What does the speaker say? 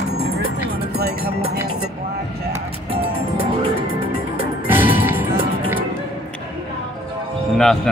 I really want to play a couple hands of blackjack, but I don't know. Nothing.